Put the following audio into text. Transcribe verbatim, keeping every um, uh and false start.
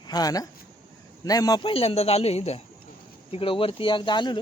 हा ना, नाही मग पहिल्यांदाच आलो इथं. तिकडं वरती एकदा आलो.